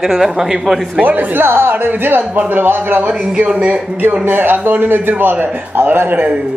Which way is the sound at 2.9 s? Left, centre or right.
Right.